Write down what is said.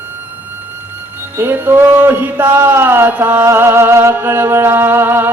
येतो हिताचा कळवळा.